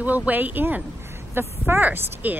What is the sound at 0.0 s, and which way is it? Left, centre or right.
A woman's voice, centre.